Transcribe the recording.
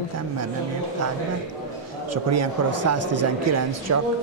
Mert nem írták be. És akkor ilyenkor a 119 csak.